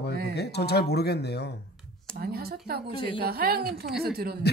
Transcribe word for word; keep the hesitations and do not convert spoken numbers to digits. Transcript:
봐요, 그게? 전 잘 모르겠네요. 많이 하셨다고 제가 하영님 통해서 들었는데.